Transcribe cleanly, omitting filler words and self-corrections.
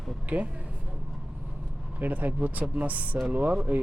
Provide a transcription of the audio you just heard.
ওকে, এটা থাকবে হচ্ছে আপনার সালোয়ার, এই।